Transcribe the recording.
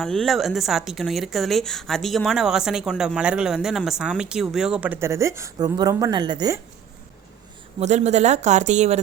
நல்லா வந்து சாத்திக்கணும். இருக்கிறதுலே அதிகமான வாசனை கொண்ட மலர்களை வந்து நம்ம சாமிக்கு உபயோகப்படுத்துறது ரொம்ப ரொம்ப நல்லது. முதல் முதலாக கார்த்திகை விரதம்.